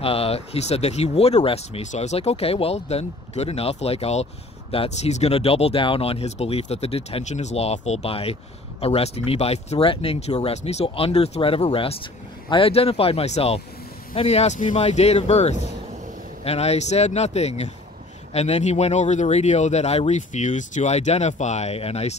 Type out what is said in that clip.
He said that he would arrest me. So I was like, okay, well, then good enough. Like, he's going to double down on his belief that the detention is lawful by arresting me, by threatening to arrest me. So under threat of arrest, I identified myself, and he asked me my date of birth, and I said nothing. And then he went over the radio that I refused to identify. And I